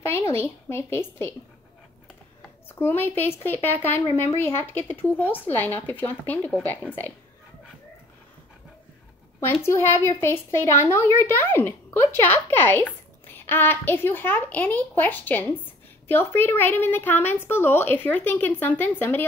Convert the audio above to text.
Finally, my faceplate. Screw my faceplate back on. Remember, you have to get the two holes to line up if you want the pin to go back inside. Once you have your faceplate on, though, you're done. Good job, guys. If you have any questions, feel free to write them in the comments below. If you're thinking something, somebody